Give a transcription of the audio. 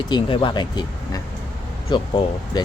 จริงค่อยว่ากันอีกทีนะ ช่วงโปรเดือน